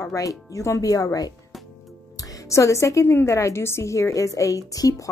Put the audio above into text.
All right, you're gonna be all right. So the second thing that I do see here is a teapot.